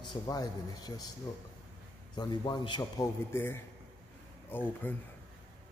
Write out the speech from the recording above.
Surviving. It's just, look, there's only one shop over there open.